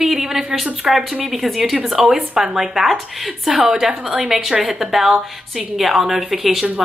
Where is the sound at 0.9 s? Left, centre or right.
Centre.